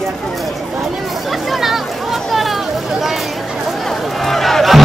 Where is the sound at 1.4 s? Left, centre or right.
Centre.